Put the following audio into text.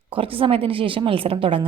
കുറച്ച് സമയത്തിന് ശേഷം മത്സരം തുടങ്ങാം.